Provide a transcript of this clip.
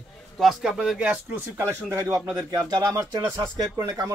তো আজকে আপনাদেরকে এক্সক্লুসিভ কালেকশন দেখাই দেবো আপনাদেরকে। আর যারা আমার চ্যানেল সাবস্ক্রাইব করেন।